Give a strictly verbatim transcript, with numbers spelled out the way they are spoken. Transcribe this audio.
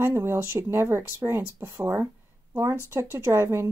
The wheel she'd never experienced before, Lawrence took to driving.